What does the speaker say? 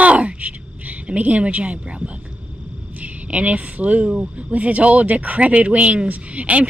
Enlarged and became a giant brown bug. And it flew with its old decrepit wings and